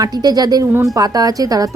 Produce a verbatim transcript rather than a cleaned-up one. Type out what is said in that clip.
মাটিতে যাদের উনুন পাতা আছে তারা।